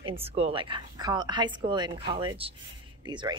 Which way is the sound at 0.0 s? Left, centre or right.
Right.